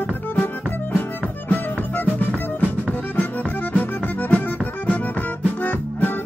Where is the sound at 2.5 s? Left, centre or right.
Left.